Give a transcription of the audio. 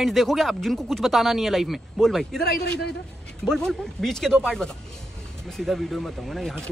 देखोगे आप जिनको कुछ बताना नहीं है लाइफ में। बोल भाई, इधर इधर इधर इधर, बोल बोल बोल, बीच के दो पार्ट बता। मैं सीधा वीडियो में बताऊंगा ना, यहाँ।